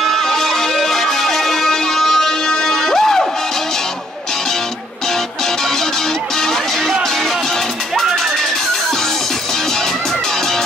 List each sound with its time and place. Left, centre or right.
0.0 s music: centre
6.4 s music: centre